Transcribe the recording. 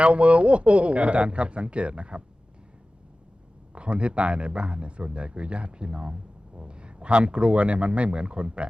วมือโอ้โห อาจารย์ครับสังเกตนะครับ คนที่ตายในบ้านเนี่ยส่วนใหญ่คือญาติพี่น้อง ความกลัวเนี่ยมันไม่เหมือนคนแปลก